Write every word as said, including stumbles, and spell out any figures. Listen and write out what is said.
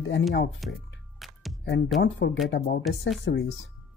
Any outfit. And don't forget about accessories.